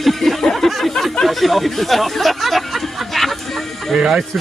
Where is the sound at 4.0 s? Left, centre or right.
Centre.